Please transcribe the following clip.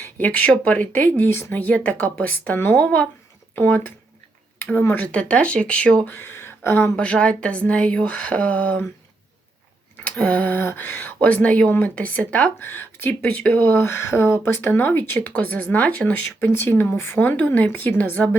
Якщо перейти, дійсно є така постанова. От, ви можете теж, якщо бажаєте з нею ознайомитися, так, в цій постанові чітко зазначено, що пенсійному фонду необхідно забезпечити.